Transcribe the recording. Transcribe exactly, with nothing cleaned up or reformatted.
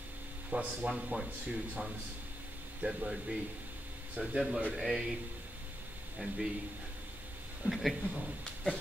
Plus one point two times dead load B. So dead load A and B. Okay.